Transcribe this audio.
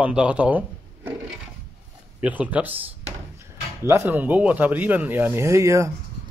ضغط اهو، بيدخل كبس. القفله من جوه تقريبا يعني هي.